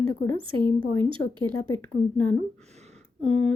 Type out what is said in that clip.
కూడా same points ఒకేలా పెట్టుకుంటున్నాను.